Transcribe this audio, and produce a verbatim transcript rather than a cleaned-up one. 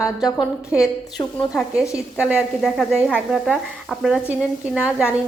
যখন ক্ষেত শুকনো থাকে শীতকালে আর কি দেখা যায় হাগরাটা। আপনারা চিনেন কি না জানি।